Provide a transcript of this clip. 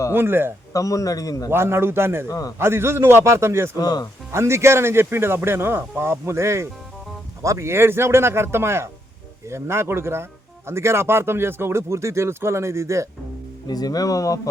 ఊన్లే. తమ్ముడిని అడిగింది. వాడిని అడుగుతాను అది. అది చూసి నువ్వు అపార్థం చేసుకున్నావు. అందుకే నేను చెప్పిండేది అప్పుడేను. పాపములే, ఆ పాప ఏడిచినప్పుడే నాకు అర్థమాయా, ఏం నా కొడుకురా. అందుకే అపార్థం చేసుకోకూడదు, పూర్తిగా తెలుసుకోవాలనేది ఇదే. నిజమే మామ.